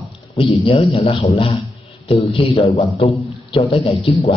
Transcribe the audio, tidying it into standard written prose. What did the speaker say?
Quý vị nhớ nhà La Hầu La, từ khi rời hoàng cung cho tới ngày chứng quả.